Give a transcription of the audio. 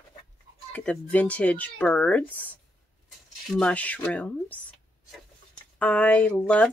Look at the vintage birds, mushrooms. I love